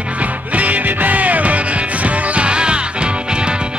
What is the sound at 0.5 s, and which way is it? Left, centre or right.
Music, right.